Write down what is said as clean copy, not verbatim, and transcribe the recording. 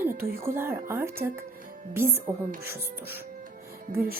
Duygular artık biz olmuşuzdur. Gülüş.